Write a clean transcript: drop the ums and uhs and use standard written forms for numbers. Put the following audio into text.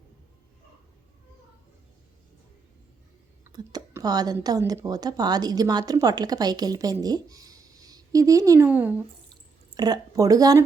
మొత్తం పాదంతా ఉంది పూత. పాది ఇది మాత్రం పొట్లకాయ పైకి వెళ్ళిపోయింది. ఇది నేను పొడుగానే.